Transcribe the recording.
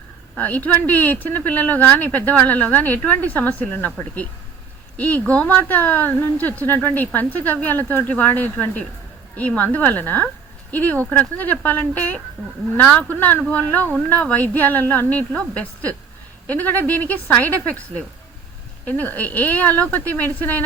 ఇటువంటి చిన్నపిల్లలు కానీ పెద్దవాళ్ళలో కానీ ఎటువంటి సమస్యలు ఉన్నప్పటికీ ఈ గోమాత నుంచి వచ్చినటువంటి ఈ పంచగవ్యాలతోటి వాడేటువంటి ఈ మందు వలన ఇది ఒక రకంగా చెప్పాలంటే నాకున్న అనుభవంలో ఉన్న వైద్యాలలో అన్నింటిలో బెస్ట్. ఎందుకంటే దీనికి సైడ్ ఎఫెక్ట్స్ లేవు. ఏ అలోపతి మెడిసిన్ అయినా.